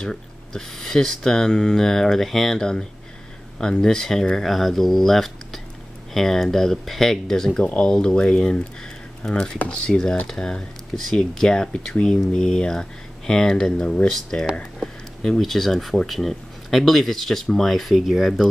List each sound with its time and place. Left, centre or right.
0.0 s speech: centre